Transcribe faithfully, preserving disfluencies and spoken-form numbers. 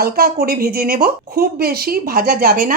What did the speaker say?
হালকা করে ভেজে নেব, খুব বেশি ভাজা যাবে না।